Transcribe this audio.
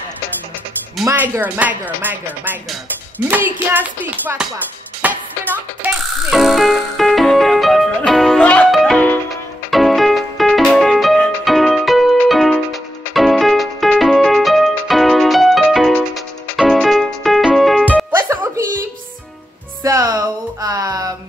My girl, my girl, my girl, my girl. Me can't speak patois. Test me now, test me. What's up, my peeps? So,